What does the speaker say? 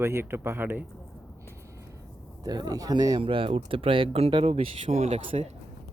একটা পাহাড়ে। তো এখানে আমরা উঠতে প্রায় 1 ঘন্টারও বেশি সময় লাগছে।